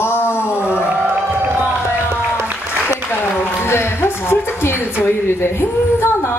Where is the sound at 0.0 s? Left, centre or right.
Left.